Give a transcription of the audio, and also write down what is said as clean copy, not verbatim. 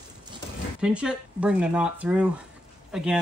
Pinch it, bring the knot through. Again,